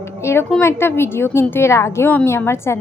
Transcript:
এরকম একটা ভিডিও কিন্তু এর আগেও আমি আমার চ্যানেল।